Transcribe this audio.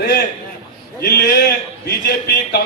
ಇಲ್ಲಿ ಬಿಜೆಪಿ.